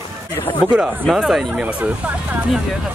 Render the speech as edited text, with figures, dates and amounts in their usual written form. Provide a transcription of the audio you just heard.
僕ら何歳に見えます？ 28。